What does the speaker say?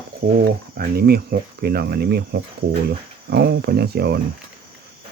คู่ อันนี้มีหกพี่น้อง อันนี้มีหกคู่อยู่ เอ้า เพิ่นยังสิเอาอัน